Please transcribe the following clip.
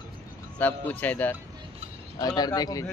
सब कुछ है इधर। इधर देख लीजिए।